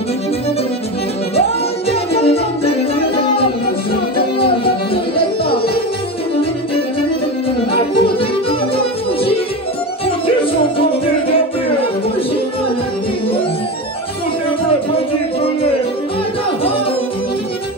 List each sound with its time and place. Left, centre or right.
1.9 s music: left
4.4 s music: left
7.9 s music: left
10.0 s music: left